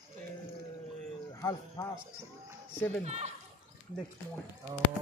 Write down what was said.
7:30 next morning.